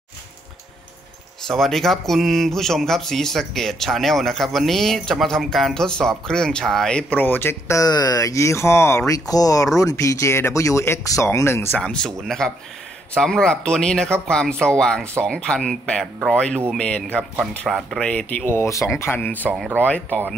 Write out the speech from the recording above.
สวัสดีครับคุณผู้ชมครับศรีสะเกษ Channel นะครับ วันนี้จะมาทำการทดสอบเครื่องฉายโปรเจคเตอร์ยี่ห้อ Ricoh รุ่น PJWX 2130 นะครับ สำหรับตัวนี้นะครับความสว่าง 2,800 ลูเมนครับ contrast ratio 2,200 ต่อ